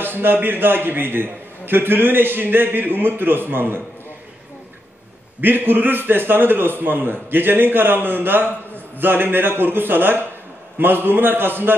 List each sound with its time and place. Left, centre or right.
0.0 s a man's voice: right
5.4 s a man's voice: right